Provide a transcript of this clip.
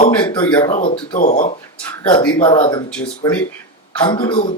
నెత్తితో ఎర్ర ఒత్తితో చక్కగా దీపారాధన చేసుకొని కందులు.